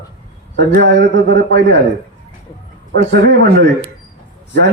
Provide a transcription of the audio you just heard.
संजय आयरे तर जरा पहिले आले, पण सगळी मंडळी.